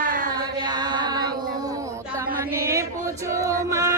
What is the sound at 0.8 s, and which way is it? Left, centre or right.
Music, centre.